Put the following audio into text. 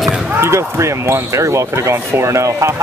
You go 3-1, very well could have gone 4-0.